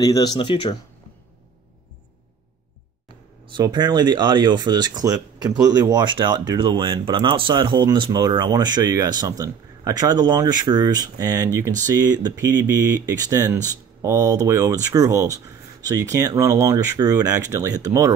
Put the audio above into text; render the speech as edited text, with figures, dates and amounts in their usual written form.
This in the future. So apparently the audio for this clip completely washed out due to the wind, but I'm outside holding this motor. I want to show you guys something. I tried the longer screws, and you can see the PDB extends all the way over the screw holes. So you can't run a longer screw and accidentally hit the motor.